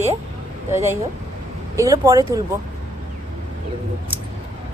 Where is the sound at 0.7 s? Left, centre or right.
Centre.